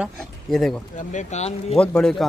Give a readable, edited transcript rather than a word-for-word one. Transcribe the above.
ये देखो लंबे कान भी बहुत बड़े कान।